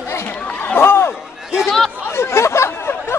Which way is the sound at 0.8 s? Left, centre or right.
Left.